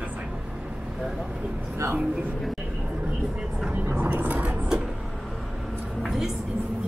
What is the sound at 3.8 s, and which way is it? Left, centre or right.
Vehicle, right.